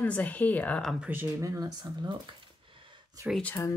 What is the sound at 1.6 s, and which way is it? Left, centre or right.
Speech, right.